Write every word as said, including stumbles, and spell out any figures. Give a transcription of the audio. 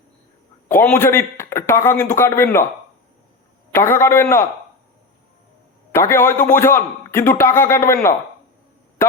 কর্মচারীর টাকা কিন্তু কাটবেন না, টাকা কাটবেন না। তাকে হয়তো বোঝান, কিন্তু টাকা কাটবেন না।